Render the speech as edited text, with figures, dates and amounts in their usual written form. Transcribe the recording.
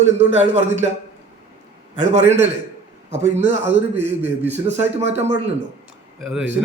എന്തുകൊണ്ട് അയാൾ പറഞ്ഞിട്ടില്ല? അയാൾ പറയണ്ടല്ലേ? അപ്പോൾ ഇന്ന് അതൊരു ബിസിനസ്സായിട്ട് മാറ്റാൻ പാടില്ലല്ലോ. അതെ.